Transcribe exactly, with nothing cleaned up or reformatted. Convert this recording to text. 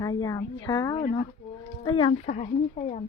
ยามเช้าเนาะ เอ้ยยามสายไม่ใช่ยาม